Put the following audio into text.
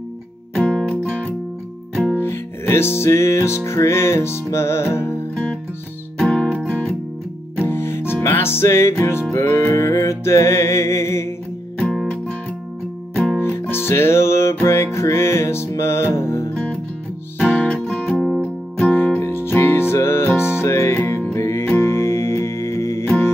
This is Christmas. It's my Savior's birthday. I celebrate Christmas 'cause Jesus saved me.